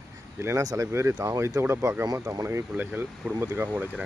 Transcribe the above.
இல்லைன்னா சில பேர் தான் வயிற்ற கூட பார்க்காம தன் மனைவி பிள்ளைகள் குடும்பத்துக்காக உழைக்கிறாங்க.